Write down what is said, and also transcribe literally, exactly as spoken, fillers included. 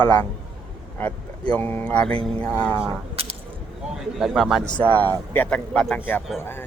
Pa lang at yung aming uh, nagmamanage sa Batang, Batang Quiapo. Ah,